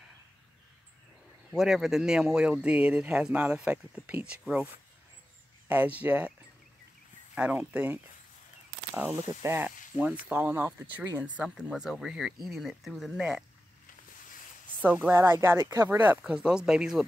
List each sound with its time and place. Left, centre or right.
1.5 s speech: centre
5.7 s speech: right
7.3 s speech: centre
9.4 s speech: right
9.7 s speech: centre
11.4 s speech: centre
14.8 s speech: right
16.3 s speech: centre